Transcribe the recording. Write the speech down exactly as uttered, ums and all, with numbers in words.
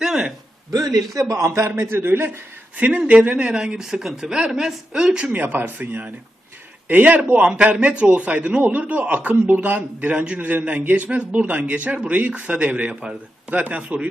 Değil mi? Böylelikle bu ampermetre de öyle. Senin devrene herhangi bir sıkıntı vermez. Ölçüm yaparsın yani. Eğer bu ampermetre olsaydı ne olurdu? Akım buradan direncin üzerinden geçmez. Buradan geçer. Burayı kısa devre yapardı. Zaten soruyu